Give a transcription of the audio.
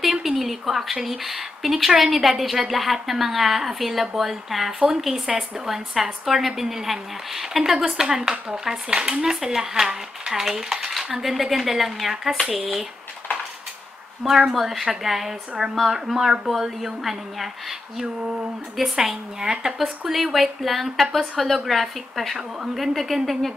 Ito yung pinili ko actually. Pinicturean ni Daddy Jed lahat ng mga available na phone cases doon sa store na binilhan niya. And nagustuhan ko to kasi una sa lahat ay ang ganda-ganda lang niya kasi marble siya, guys, or marble yung ano niya, yung design niya. Tapos kulay white lang, tapos holographic pa siya. Oh, ang ganda-ganda niya.